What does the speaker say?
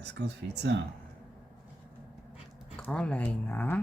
Jest kotwica. Kolejna.